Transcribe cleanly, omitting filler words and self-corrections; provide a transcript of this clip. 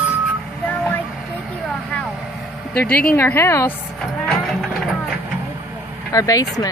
They're like digging our house. They're digging our house. Our basement.